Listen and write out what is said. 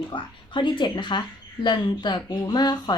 ดีกว่า ข้อที่ 7 นะคะ لن تقوم.